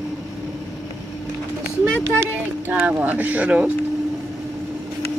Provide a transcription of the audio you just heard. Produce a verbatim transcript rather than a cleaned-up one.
Jsme tady, kámoš. Ještě dost.